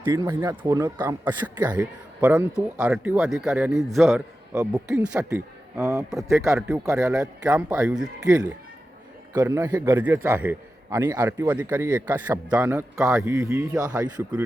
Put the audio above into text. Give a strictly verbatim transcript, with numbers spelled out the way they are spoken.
तीन महिन्यात होणं काम अशक्य आहे, परंतु R T O अधिकाऱ्यांनी जर अ, बुकिंगसाठी अ, प्रत्येक R T O कार्यालयात कॅम्प आयोजित केले करणं हे गरजेचं आहे. आणि R T O अधिकारी एका शब्दानं काहीही ह्या हाय सिक्युरिटी.